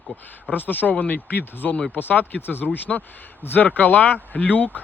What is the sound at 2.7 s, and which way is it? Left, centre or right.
Speech, left.